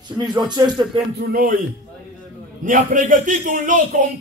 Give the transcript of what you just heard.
Și mijlocește pentru noi. Ne-a pregătit un loc.